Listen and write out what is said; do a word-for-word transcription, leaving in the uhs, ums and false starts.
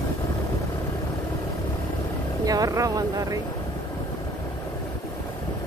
Nyoro montore.